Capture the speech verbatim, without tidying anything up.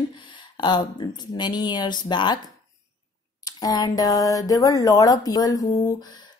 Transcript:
uh, many years back, and uh, there were a lot of people who